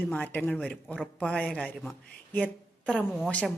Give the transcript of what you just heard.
മാറ്റങ്ങൾ വരും, ഉറപ്പായ കാര്യമാണ്. എത്ര മോശം.